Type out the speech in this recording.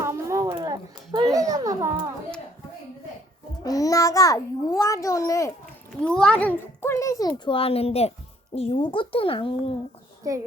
안 먹을래. 흘리잖아 다. 누나가 유화전 초콜릿을 좋아하는데 이 요거트는 안. 네.